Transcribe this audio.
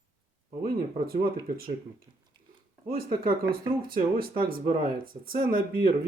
Повинні працювати підшипники. Ось така конструкція, ось так збирається. Це набір.